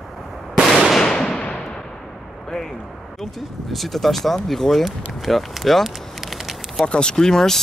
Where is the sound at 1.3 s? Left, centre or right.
Left.